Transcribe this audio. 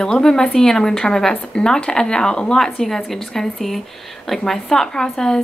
A little bit messy, and I'm gonna try my best not to edit out a lot so you guys can just kind of see like my thought process.